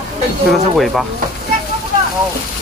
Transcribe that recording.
这个是尾巴。